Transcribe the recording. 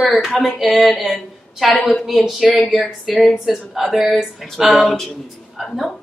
For coming in and chatting with me and sharing your experiences with others. Thanks for the opportunity. No.